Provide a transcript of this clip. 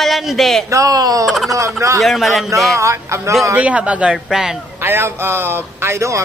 Malandi. No, I'm not. You're malandi. I'm not. I'm not. Do you have a girlfriend? I don't.